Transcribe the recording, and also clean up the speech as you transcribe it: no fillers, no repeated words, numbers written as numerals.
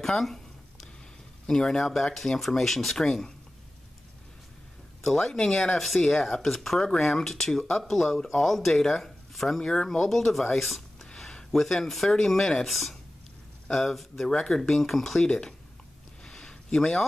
Icon, and you are now back to the information screen. The LightningNFC app is programmed to upload all data from your mobile device within 30 minutes of the record being completed. You may